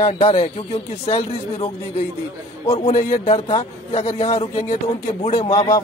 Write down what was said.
डर है, क्योंकि उनकी सैलरीज भी रोक दी गई थी और उन्हें ये डर था कि अगर यहाँ रुकेंगे तो उनके बूढ़े माँ बाप।